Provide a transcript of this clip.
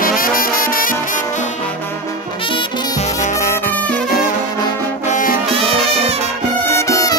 (no speech)